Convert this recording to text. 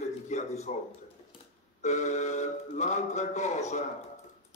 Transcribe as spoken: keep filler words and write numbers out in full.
Di chi ha di fronte. Eh, l'altra cosa.